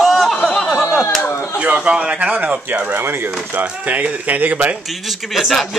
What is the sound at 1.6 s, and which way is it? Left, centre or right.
Speech, right.